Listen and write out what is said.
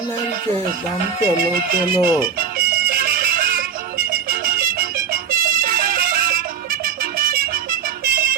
చేద్దాం చలో చలో.